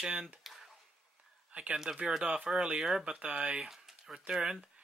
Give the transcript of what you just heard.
I kind of veered off earlier, but I returned.